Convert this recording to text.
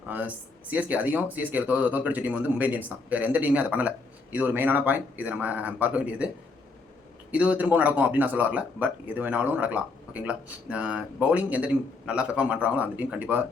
CSK அதிகம் CSK தோற்கடிச்ச team வந்து Mumbai Indians தான். வேறு எந்த டீமுமே அதை பண்ணலை. இது ஒரு மெயினான பாயிண்ட். இதை நம்ம பார்க்க வேண்டியது. இது திரும்பவும் நடக்கும் அப்படின்னு நான் சொல்ல வரல. பட் எது வேணாலும் நடக்கலாம், ஓகேங்களா? பவுலிங் எந்த டீம் நல்லா பெர்ஃபார்ம் பண்ணுறாங்களோ அந்த டீம் கண்டிப்பாக.